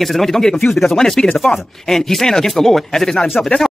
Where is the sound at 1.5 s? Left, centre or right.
Left.